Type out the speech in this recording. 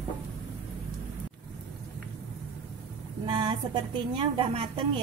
Nah, sepertinya udah mateng ya.